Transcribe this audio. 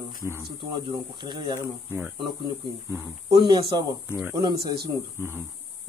Surtout o na juran ko xere xere yaxe ma. O na kuɲe kuɲe. O miya saba. O na misali sungutu.